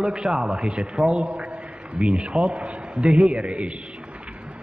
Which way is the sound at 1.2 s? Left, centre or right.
Right.